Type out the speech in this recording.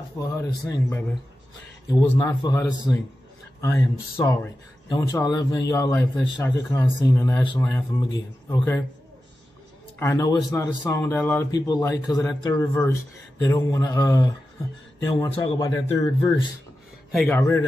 For her to sing, baby. It was not for her to sing. I am sorry. Don't y'all ever in y'all life let Chaka Khan sing the national anthem again, okay? I know it's not a song that a lot of people like because of that third verse. They don't want to talk about that third verse. They got rid of